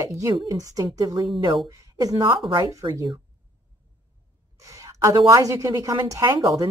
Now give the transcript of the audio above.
You instinctively know is not right for you. Otherwise, you can become entangled in